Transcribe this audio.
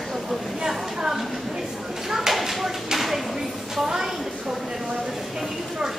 Yeah, it's not that important to use a refined coconut oil. Can you use an